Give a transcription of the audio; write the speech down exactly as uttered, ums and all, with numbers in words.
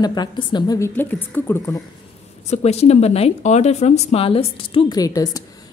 Practice நம்ம வீட்டில் கிட்ஸ்க்கு கொடுக்கணும். So question number nine, order from smallest to greatest.